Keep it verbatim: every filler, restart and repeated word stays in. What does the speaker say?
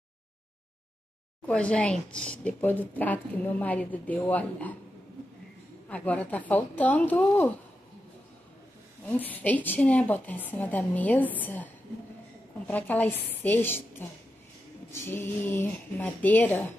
Com a gente, depois do trato que meu marido deu, olha. Agora tá faltando um enfeite, né? Botar em cima da mesa. Comprar aquelas cestas de madeira.